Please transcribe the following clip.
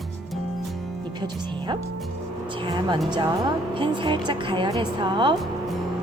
입혀주세요. 자, 먼저 팬 살짝 가열해서.